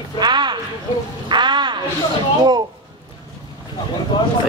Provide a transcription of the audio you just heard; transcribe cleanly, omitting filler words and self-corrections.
Ah! Ah!